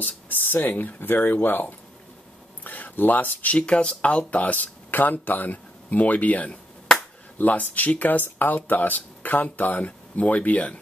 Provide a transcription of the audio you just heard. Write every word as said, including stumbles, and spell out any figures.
Sing very well. Las chicas altas cantan muy bien. Las chicas altas cantan muy bien.